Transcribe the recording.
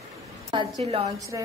ଆଜି ଲଞ୍ଚରେ।